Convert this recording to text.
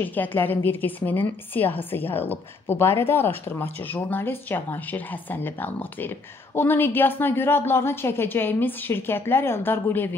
Şirkətlərin bir qisminin siyahısı yayılıb. Bu barədə araşdırmaçı jurnalist Cavanşir Həsənli məlumat verib. Onun iddiasına görə adlarını çəkəcəyimiz şirkətlər Eldar Quliyevin.